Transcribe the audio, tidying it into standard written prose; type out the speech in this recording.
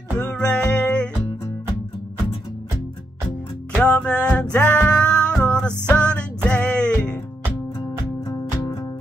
The rain coming down on a sunny day.